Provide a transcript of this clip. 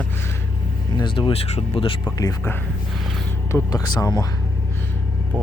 Не здивуюся, якщо тут буде шпаклівка. Тут так само.